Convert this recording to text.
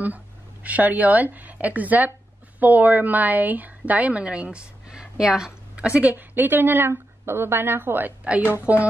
Charriol, except for my diamond rings. Yeah. O sige, later na lang. Bababa na ako at ayokong